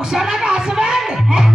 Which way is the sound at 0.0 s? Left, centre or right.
Centre.